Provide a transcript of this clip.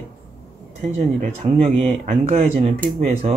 텐션이래 장력이 안 가해지는 피부에서.